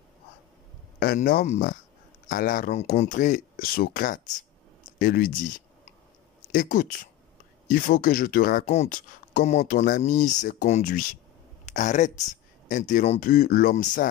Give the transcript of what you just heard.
Un homme alla rencontrer Socrate et lui dit: Écoute, il faut que je te raconte comment ton ami s'est conduit. Arrête, interrompit l'homme sage.